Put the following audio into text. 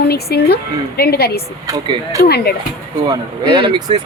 Mixing రెండు curries. 200. 200. ఏదైనా mix.